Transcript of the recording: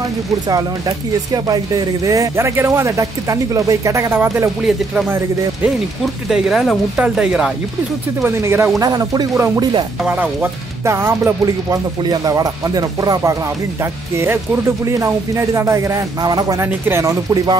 வாங்கி பிடிச்சாலும் டக்கு எஸ்கேப் ஆகிட்டே இருக்குது. எனக்கு என்னவோ அந்த டக்கு தண்ணிக்குள்ள போய் கெட்ட கெட்ட வார்த்தையில புளியை திட்டுற மாதிரி இருக்குது. டேய் நீ குருட்டு டைகரா இல்ல முட்டாள் டைகரா, இப்படி சுத்தி சுத்தி வந்து நிக்கிற, உன்னால என்ன புடி கூட முடியல. வாடா ஒத்த ஆம்பளை புலிக்கு பிறந்த புலி அந்த வாடா வந்து என்ன புறா பாக்கலாம் அப்படின்னு டக்கு. குருட்டு புலி நான் உன் பின்னாடி தாண்டா இருக்கிறேன், நான் வேணா கொஞ்ச நேரம் நிக்கிறேன், என்ன வந்து புடி வா.